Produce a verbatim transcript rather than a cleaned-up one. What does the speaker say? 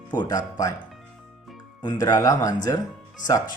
पोटात पाय, उंदराला मांजर साक्ष.